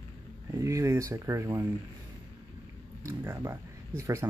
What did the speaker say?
Usually this occurs when, oh God, but this is the first time.